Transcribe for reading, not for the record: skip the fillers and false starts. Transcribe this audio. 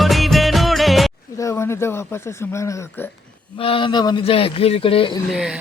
ನೀವೇ ನೋಡೆ. ಸೀದಾ ಬಂದಿದ್ದೆ ವಾಪಸ್ ಸಿಮ್ಲಾನಗರಕ್ಕೆ. ಸಿಮ್ಲಾನಗರದಿಂದ ಬಂದಿದ್ದೆ ಹೆಗ್ಗೇರಿ ಕಡೆ ಇಲ್ಲಿ.